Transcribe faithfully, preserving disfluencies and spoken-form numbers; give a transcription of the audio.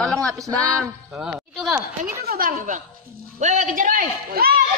Tolong lapis, Bang. Itu kah? Yang itu kah, Bang? Woi, woi, kejar, woi.